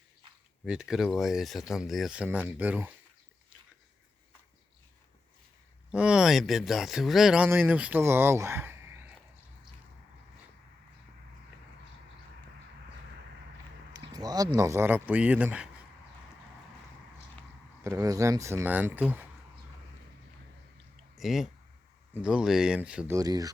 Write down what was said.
Відкривається там, де я цемент беру. Ай, біда, це вже й рано і не вставав. Ладно, зараз поїдемо. Привеземо цементу і долиємо цю доріжку.